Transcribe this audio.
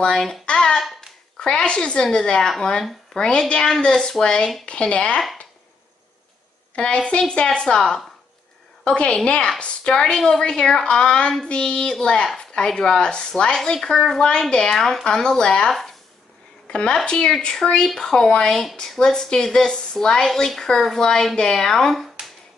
Line up, crashes into that one, bring it down this way, connect, and I think that's all. Okay, now, starting over here on the left, I draw a slightly curved line down on the left. Come up to your tree point. Let's do this slightly curved line down.